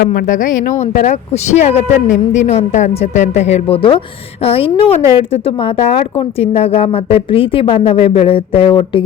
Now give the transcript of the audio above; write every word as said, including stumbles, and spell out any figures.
ಮಾಡಿದಾಗ ಏನೋ ಒಂಥರ ಖುಷಿ ಆಗುತ್ತೆ, ನೆಮ್ಮದಿನೂ ಅಂತ ಅನ್ಸುತ್ತೆ ಅಂತ ಹೇಳ್ಬೋದು. ಇನ್ನೂ ಒಂದೆರಡು ತುತ್ತು ಮಾತಾಡ್ಕೊಂಡು ತಿಂದಾಗ ಮತ್ತೆ ಪ್ರೀತಿ ಬಾಂಧವ್ಯ ಬೆಳೆಯುತ್ತೆ ಒಟ್ಟಿಗೆ.